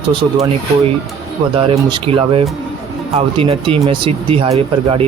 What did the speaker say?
તો શોધવાની કોઈ વધારે મુશ્કેલ આવતી નથી. મેં સીધી હાઈવે પર ગાડી.